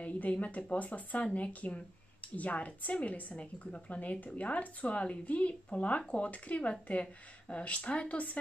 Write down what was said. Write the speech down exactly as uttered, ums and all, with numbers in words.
I da imate posla sa nekim jarcem ili sa nekim koji ima planete u jarcu, ali vi polako otkrivate šta je to sve.